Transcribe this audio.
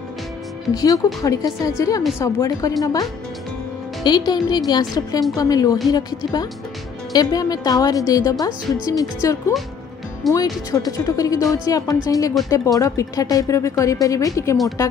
ଘିଅକୁ ଖଡ଼ିକା ସାହାଯ୍ୟରେ ଆମେ ସବୁଆଡ଼େ କରିନେବା। ଏଇ ଟାଇମ୍ରେ ଗ୍ୟାସ୍ର ଫ୍ଲେମ୍କୁ ଆମେ ଲୋ ହିଁ ରଖିଥିବା। ଏବେ ଆମେ ତାୱାରେ ଦେଇଦେବା ସୁଜି ମିକ୍ସଚରକୁ। ମୁଁ ଏଇଠି ଛୋଟ ଛୋଟ କରିକି ଦେଉଛି, ଆପଣ ଚାହିଁଲେ ଗୋଟେ ବଡ଼ ପିଠା ଟାଇପ୍ର ବି କରିପାରିବେ, ଟିକେ ମୋଟା।